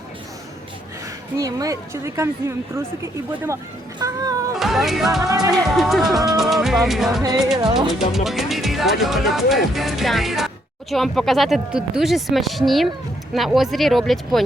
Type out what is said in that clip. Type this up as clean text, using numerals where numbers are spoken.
Ні, ми чоловікам знімемо трусики і будемо. Так. Хочу вам показати, тут дуже смачні на озері роблять пончики.